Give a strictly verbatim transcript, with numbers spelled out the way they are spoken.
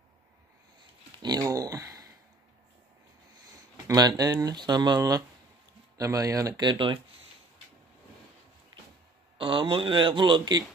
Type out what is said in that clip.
Joo. Mä en samalla tämän jälkeen toi aamuyövlogi.